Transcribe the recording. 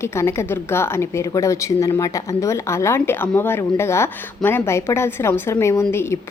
కనకదుర్గ అనే పేరు కూడా వచ్చిందనమాట. అందువల్ల అలాంటి అమ్మవారు ఉండగా మనం భయపడాల్సిన అవసరం ఏముంది?